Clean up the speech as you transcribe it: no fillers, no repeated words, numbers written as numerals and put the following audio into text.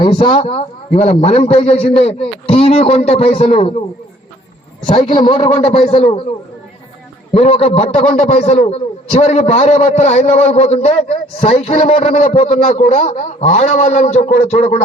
పైసా ఇవాళ మనం పే చేసిందే. టీవీ కొంటే పైసలు, సైకిల్ మోటార్ కొంటే పైసలు, మీరు ఒక బట్ట కొంటే పైసలు, చివరికి భార్య భర్తలు హైదరాబాద్ పోతుంటే సైకిల్ మోటార్ మీద పోతున్నా కూడా ఆడవాళ్ళని కూడా చూడకుండా.